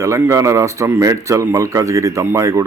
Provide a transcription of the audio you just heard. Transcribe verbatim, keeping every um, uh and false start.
తెలంగాణ రాష్ట్రం మేడ్చల్ మల్కాజ్గిరి దమ్మాయిగూడ.